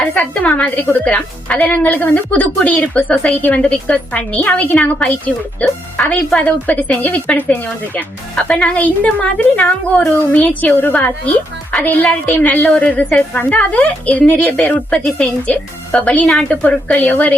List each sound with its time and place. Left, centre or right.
0.1 s a woman's voice: centre
16.6 s a woman's voice: left